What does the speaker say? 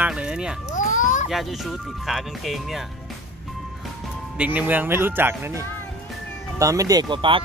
ากเลยนะเนี่ย หญ้าชูชูติดขากางเกงเนี่ย เด็กในเมืองไม่รู้จักนะนี่ ตอนเป็นเด็กกว่าป๊า